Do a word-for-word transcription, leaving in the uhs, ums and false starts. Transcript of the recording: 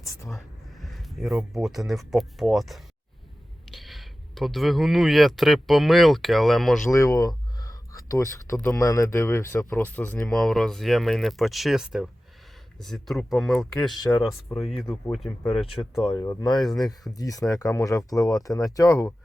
І роботи невпопад. По двигуну є три помилки, але, можливо, хтось, хто до мене дивився, просто знімав роз'єми і не почистив. Зітру помилки, ще раз проїду, потім перечитаю. Одна із них дійсно, яка може впливати на тягу.